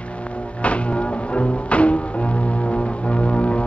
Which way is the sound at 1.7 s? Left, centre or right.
Left.